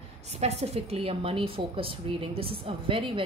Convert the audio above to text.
Specifically a money focused reading. This is a very, very